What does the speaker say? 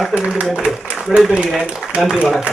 வாழ்த்த வேண்டும் என்று விடைபெறுகிறேன். நன்றி, வணக்கம்.